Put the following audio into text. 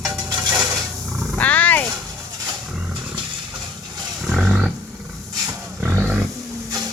ไป